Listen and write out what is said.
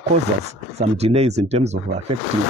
Cause us some delays in terms of affecting.